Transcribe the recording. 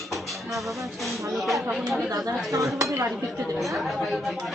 না বাবা, আজকে আমি ভালো করে খাবো, নাহলে দাদা আজকে আমাকে বোধহয় বাড়ি ফিরতে দেবে না।